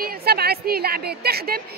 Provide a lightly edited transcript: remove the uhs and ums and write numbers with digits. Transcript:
7 سنين العباد تخدم.